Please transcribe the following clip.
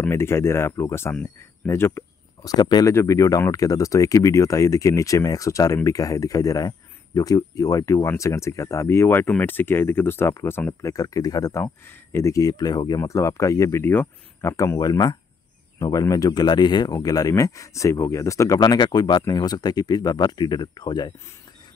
में दिखाई दे रहा है आप लोगों का सामने। मैं जो उसका पहले जो वीडियो डाउनलोड किया था दोस्तों, एक ही वीडियो था, ये देखिए नीचे में 104 MB का है दिखाई दे रहा है, जो कि YT 1 second से किया था। अभी ये Y2 minute से किया है। देखिए दोस्तों आप लोगों के सामने प्ले करके दिखा देता हूँ। ये देखिए ये प्ले हो गया, मतलब आपका ये वीडियो आपका मोबाइल में जो गैलरी है वो गैलरी में सेव हो गया। दोस्तों घबराने का कोई बात नहीं, हो सकता है कि पेज बार बार रिडायरेक्ट हो जाए।